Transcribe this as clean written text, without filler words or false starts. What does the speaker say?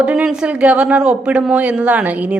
ഓർഡിനൻസിൽ governor ഒപ്പിടുമോ എന്നതാണ് ഇനി.